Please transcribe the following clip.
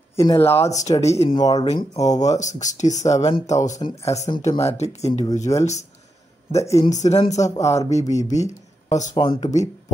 In a large study involving over 67,000 asymptomatic individuals, the incidence of RBBB was found to be